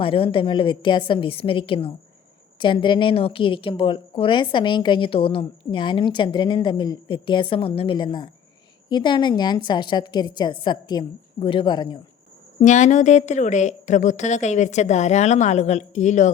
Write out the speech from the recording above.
മരവും തമ്മിലുള്ള വ്യത്യാസം വിസ്മരിക്കുന്നു. ചന്ദ്രനെ നോക്കിയിരിക്കുമ്പോൾ കുറേ സമയം കഴിഞ്ഞ് തോന്നും ഞാനും ചന്ദ്രനും തമ്മിൽ വ്യത്യാസമൊന്നുമില്ലെന്ന്. ഇതാണ് ഞാൻ സാക്ഷാത്കരിച്ച സത്യം, ഗുരു പറഞ്ഞു. ജ്ഞാനോദയത്തിലൂടെ പ്രബുദ്ധത കൈവരിച്ച ധാരാളം ആളുകൾ ഈ ലോകത്ത്.